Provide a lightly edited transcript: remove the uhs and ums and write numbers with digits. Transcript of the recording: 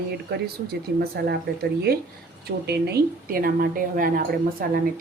Add કરીશું, જેથી મસાલા આપણે તરીએ ચોટે નહીં તેના માટે. હવે આને આપણે મસાલાને